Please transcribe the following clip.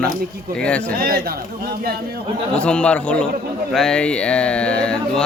ঠিক আছে, প্রথমবার হলো প্রায়।